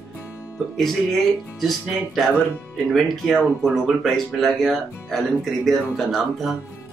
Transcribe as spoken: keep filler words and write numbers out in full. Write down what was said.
तो इसीलिए जिसने टावर इन्वेंट किया उनको नोबेल प्राइज मिला गया, एलन क्रीबियर उनका नाम था।